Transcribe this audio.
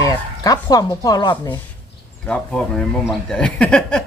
8 กลับพร้อมบ่พ่อรอบนี้ ครับพ่อมันบ่มั่นใจ